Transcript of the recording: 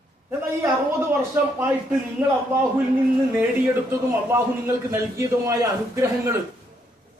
എന്നാൽ ഈ 60 വർഷമായിട്ട് നിങ്ങൾ അള്ളാഹുവിൽ നിന്ന് നേടിയെടുത്തതും അള്ളാഹു നിങ്ങൾക്ക് നൽകിയതുമായ അനുഗ്രഹങ്ങൾ.